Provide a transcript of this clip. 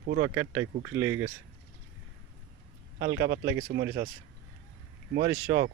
পুরো কেটটাই কুকরি লেগে গেছে। হালকা পাতলা কিছু মরিচ আছে, মরিচ সহ।